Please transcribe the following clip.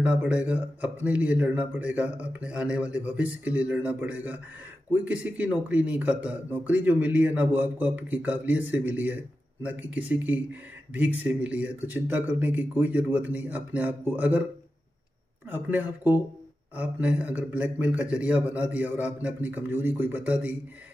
लड़ना पड़ेगा, अपने लिए लड़ना पड़ेगा, अपने आने वाले भविष्य के लिए लड़ना पड़ेगा। कोई किसी की नौकरी नहीं खाता। नौकरी जो मिली है ना, वो आपको आपकी काबिलियत से मिली है, ना कि किसी की भीख से मिली है। तो चिंता करने की कोई ज़रूरत नहीं। अपने आप को आपने अगर ब्लैकमेल का जरिया बना दिया और आपने अपनी कमजोरी कोई बता दी।